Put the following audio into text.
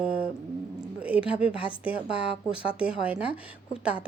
এভাবে ভাজতে বা কষাতে হয় না, খুব তাড়াতাড়ি।